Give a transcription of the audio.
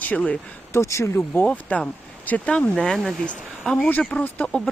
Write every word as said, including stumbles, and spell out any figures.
То чи любов там, чи там ненависть, а може, просто образа.